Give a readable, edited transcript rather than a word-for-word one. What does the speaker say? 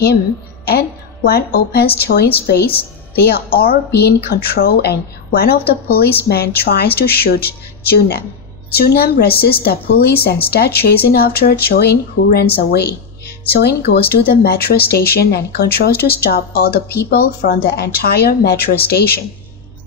Him, and one opens Choin's face. They are all being controlled and one of the policemen tries to shoot Junam. Junam resists the police and starts chasing after Choin, who runs away. Choin goes to the metro station and controls to stop all the people from the entire metro station.